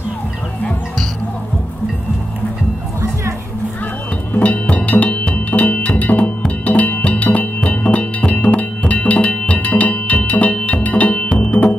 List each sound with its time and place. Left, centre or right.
4.3 s music: left